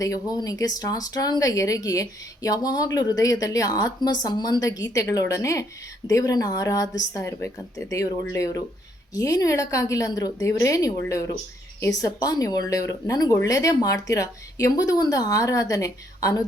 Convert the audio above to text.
ಯೆಹೋವನಿಗೆ ಸಾಷ್ಟಾಂಗ ಎರಗಿ ಯಾವಾಗಲೂ ಹೃದಯದಲ್ಲಿ ಆತ್ಮ ಸಂಬಂಧ ಗೀತೆಗಳೊಡನೆ ದೇವರನ್ನು ಆರಾಧಿಸ್ತಾ ಇರಬೇಕಂತೆ. ದೇವರು ಒಳ್ಳೆಯವರು, ಏನು ಹೇಳೋಕ್ಕಾಗಿಲ್ಲ ಅಂದರು ದೇವರೇ ನೀವು ಒಳ್ಳೆಯವರು, ಏಸಪ್ಪ ನೀವು ಒಳ್ಳೆಯವರು, ನನಗೆ ಒಳ್ಳೆಯದೇ ಮಾಡ್ತೀರಾ ಎಂಬುದು ಒಂದು ಆರಾಧನೆ.